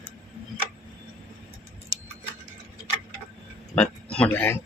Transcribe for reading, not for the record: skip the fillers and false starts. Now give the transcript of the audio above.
หมดแรง